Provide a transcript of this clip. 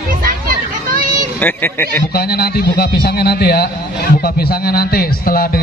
Bukanya nanti, buka pisangnya nanti ya. Buka pisangnya nanti setelah.